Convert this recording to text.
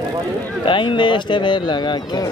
Time waste है फिर लगा क्या।